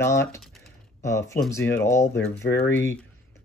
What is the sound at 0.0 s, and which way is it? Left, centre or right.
Speech, centre.